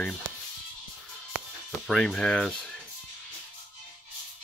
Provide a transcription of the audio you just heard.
The frame has